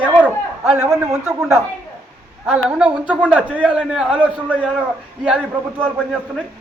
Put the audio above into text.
ఎవరు వాళ్ళు ఎవరిని ఉంచకుండా చేయాలనే ఆలోచనలో ఇవాళ ప్రభుత్వాలు పనిచేస్తున్నాయి.